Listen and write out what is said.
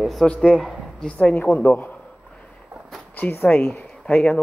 そして実際に今度小さいタイヤの。